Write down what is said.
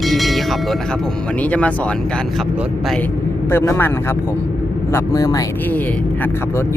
EP ขับรถนะครับผมวันนี้จะมาสอนการขับรถไปเติมน้ำมันครับผมสำหรับมือใหม่ที่หัดขับรถ